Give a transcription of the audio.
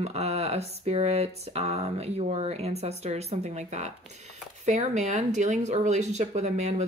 A spirit, your ancestors, something like that. Fair man, dealings or relationship with a man with